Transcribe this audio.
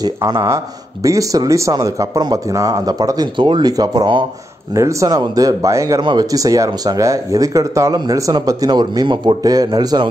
ஆனால் Beast release ஆனதுக்கப்புறம் பார்த்தீங்கன்னா அந்த படத்தின் தோல்விக்கு அப்புறம் நெல்சனை வந்து பயங்கரமாக வச்சு செய்ய ஆரம்பிச்சாங்க. எதுக்கெடுத்தாலும் நெல்சனை பற்றின ஒரு மீமை போட்டு நெல்சனை.